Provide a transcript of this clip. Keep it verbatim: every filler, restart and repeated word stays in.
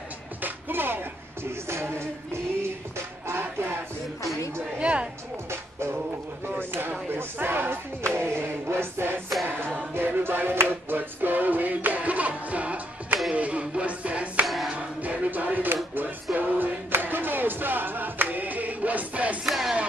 Come on. He's telling me I got to beware. Yeah. Oh, there's something stop. Hey, what's that sound? Everybody look what's going down. Come on. Stop. Hey, what's that sound? Everybody look what's going down. Come on, stop. Hey, what's that sound?